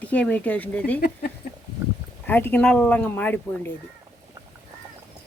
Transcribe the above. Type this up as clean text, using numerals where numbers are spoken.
అటికే పెట్టేసిండేది, వాటికి నల్లంగా మాడిపోయిండేది.